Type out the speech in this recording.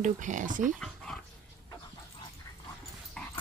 ดูแผลสิ